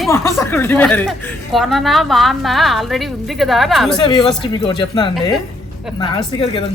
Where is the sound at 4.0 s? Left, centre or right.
Centre.